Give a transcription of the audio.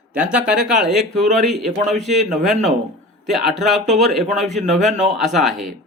त्यांचा कार्यकाळ 1 फेब्रुवारी 1999 ते 18 ऑक्टोबर 1999 असा आहे.